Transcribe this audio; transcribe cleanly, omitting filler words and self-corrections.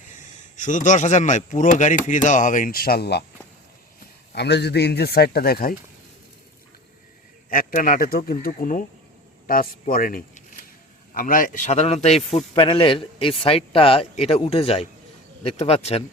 শুধু 10,000 নয়, পুরো গাড়ি ফ্রি দেওয়া হবে ইনশাল্লাহ। আমরা যদি ইঞ্জিন সাইডটা দেখাই, একটা নাটে তো কিন্তু কোনো টাচ পড়েনি। আমরা সাধারণত এই ফুট প্যানেলের এই সাইডটা এটা উঠে যায়, দেখতে পাচ্ছেন।